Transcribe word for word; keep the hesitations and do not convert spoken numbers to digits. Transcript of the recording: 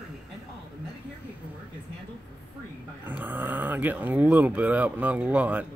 And all the Medicare paperwork is handled for free by Uh, getting a little bit out, but not a lot.